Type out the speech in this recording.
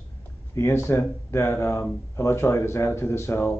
The instant that electrolyte is added to the cell,